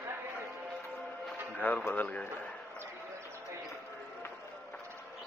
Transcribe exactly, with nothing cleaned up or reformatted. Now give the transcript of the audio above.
घर बदल गए।